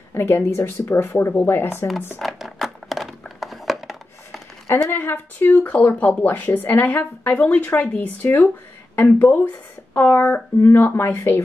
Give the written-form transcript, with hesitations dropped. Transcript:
And again, these are super affordable by Essence. And then I have two ColourPop blushes, and I've only tried these two, and both are not my favorite.